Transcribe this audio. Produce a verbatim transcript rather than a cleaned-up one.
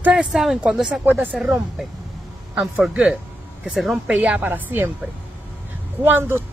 Ustedes saben cuando esa cuerda se rompe, and for good, que se rompe ya para siempre. Cuando